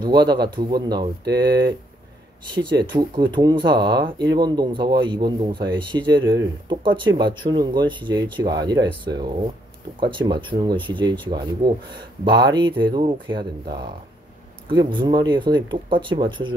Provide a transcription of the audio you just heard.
누가다가 두 번 나올 때 시제, 그 동사 1번 동사와 2번 동사의 시제를 똑같이 맞추는 건 시제일치가 아니라 했어요. 똑같이 맞추는 건 시제일치가 아니고 말이 되도록 해야 된다. 그게 무슨 말이에요? 선생님, 똑같이 맞춰주.